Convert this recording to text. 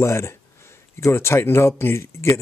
Lead. You go to tighten it up and you get